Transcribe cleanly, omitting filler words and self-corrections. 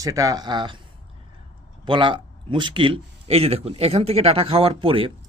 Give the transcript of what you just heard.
সেটা বলা মুশকিল। এই যে দেখুন, এখান থেকে ডাটা খাওয়ার পরে